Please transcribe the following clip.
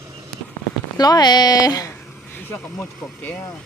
Lo hè.